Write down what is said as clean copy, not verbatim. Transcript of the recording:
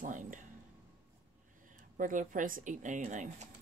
Lined. Regular price $8.99.